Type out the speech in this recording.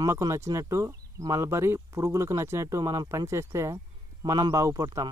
అమ్మకు నచ్చినట్టు మల్బరీ పురుగులకు నచ్చినట్టు మనం పనిచేస్తే మనం బాగుపడతాం.